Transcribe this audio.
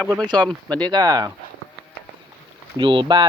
คุณผู้ชมวันนี้ก็ อยู่บ้าน